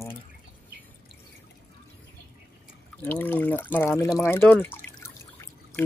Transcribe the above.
Ayun, marami na mga idol.